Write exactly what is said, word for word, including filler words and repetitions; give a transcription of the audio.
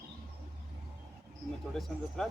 ನಿಮ್ಮ ತೊಡೆಸಂದ ಹತ್ರ.